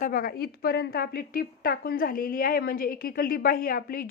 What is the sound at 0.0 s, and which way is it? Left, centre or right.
A woman's voice, left.